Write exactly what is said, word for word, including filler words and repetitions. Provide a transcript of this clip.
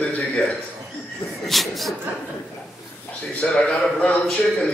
Did you get? She said, I got a brown chicken.